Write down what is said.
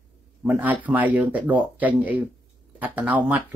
មិនអាចខ្មែរយើងទៅដកចេញអីអត្តនោម័ត។